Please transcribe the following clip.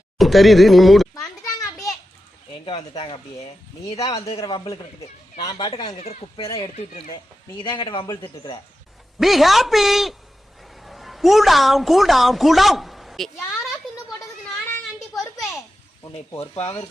தெரியுது, நீ மூடு. வந்துட்டாங்க அப்படியே. எங்க வந்துட்டாங்க அப்படியே? நீ தான் வந்திருக்கிற வம்பிழுக்கிறதுக்கு. நான் பாட்டுக்கு அங்க இருக்கிற குப்பையெல்லாம் எடுத்துக்கிட்டு இருந்தேன். நீ தான் என்கிட்ட வம்பிழுத்துட்டு இருக்கிற. Be happy. Cool down, cool down, cool down. யாரா துண்ணு போட்டதுக்கு நானாங்க ஆண்டி பொறுப்பு? உன்னை பொறுப்பாகவும் இருக்க.